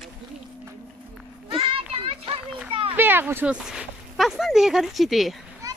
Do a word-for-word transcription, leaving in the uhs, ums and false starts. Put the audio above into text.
빼하고 줬어. 박산 내가 가르치대.